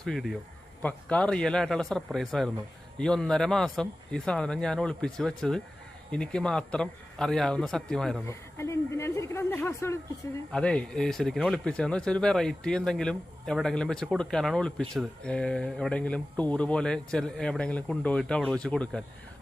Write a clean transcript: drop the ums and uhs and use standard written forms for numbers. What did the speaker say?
Video പക്കാ real ആയിട്ടുള്ള surprise ആയിരുന്നു. ഈ 1.5 മാസം ഈ സാധനം ഞാൻ ഒളിപ്പിച്ച് വെച്ചത് എനിക്ക് മാത്രം അറിയാവുന്ന സത്യമായിരുന്നു. അല്ല, എന്തിനാണ് ശരിക്കും 1.5 മാസം ഒളിപ്പിച്ചത്? അതെ, ശരിക്കും ഒളിപ്പിച്ചതെന്ന് വെച്ചാൽ ഒരു വെറൈറ്റി എന്തെങ്കിലും എവിടെയെങ്കിലും വെച്ച് കൊടുക്കാനാണ് ഒളിപ്പിച്ചത്. എവിടെയെങ്കിലും ടൂറ് പോലെ എവിടെയെങ്കിലും കൊണ്ടുപോയിട്ട് അവിടെ വെച്ച് കൊടുക്കാൻ.